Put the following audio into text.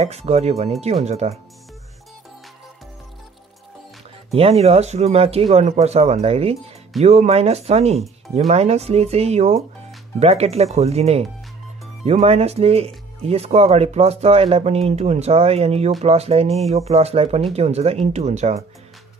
X गर्यो भने के हुन्छ त? यहाँनिर सुरुमा के गर्नुपर्छ भन्दाखेरि यो माइनस छ नि, यो माइनसले चाहिँ यो ब्राकेटलाई खोलिदिने, यो माइनसले यसको अगाडि प्लस छ, यसलाई पनि इन्टु हुन्छ, यानि यो प्लसलाई नि यो प्लसलाई पनि के हुन्छ त? इन्टु हुन्छ।